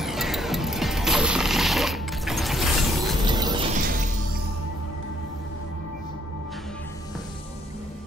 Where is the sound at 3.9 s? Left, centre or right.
Right.